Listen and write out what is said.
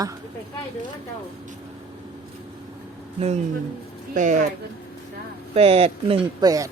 ไปใกล้เด้อเจ้า 18 818